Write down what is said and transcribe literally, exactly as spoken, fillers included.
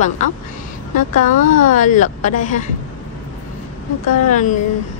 Bằng ốc, nó có lật ở đây ha, nó có.